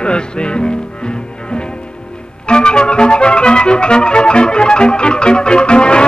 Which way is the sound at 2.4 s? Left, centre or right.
Left.